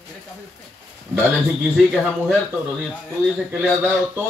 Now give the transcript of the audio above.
Dale siqui a esa mujer, toro. Tú dices que le has dado todo.